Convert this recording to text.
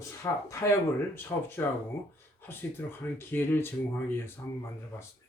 타협을 사업주하고 할 수 있도록 하는 기회를 제공하기 위해서 한번 만들어 봤습니다.